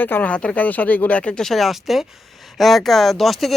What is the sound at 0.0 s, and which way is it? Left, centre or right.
Speech, left.